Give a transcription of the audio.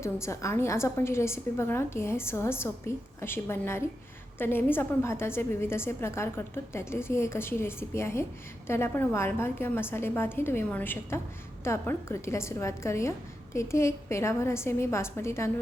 तुमचं. आणि आज आपण जी रेसिपी बघणार ती आहे सहज सोपी अशी बनणारी. तर नेहमीच आपण भाताचे विविध असे प्रकार करतो, त्यातलीच ही एक अशी रेसिपी आहे. त्याला आपण वालभात किंवा मसाले भातही तुम्ही म्हणू शकता. तर आपण कृतीला सुरुवात करूया. तेथे एक पेलाभर असे मी बासमती तांदूळ.